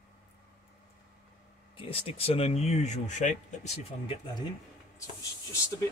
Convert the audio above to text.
Gearstick's an unusual shape. Let me see if I can get that in. So it's just a bit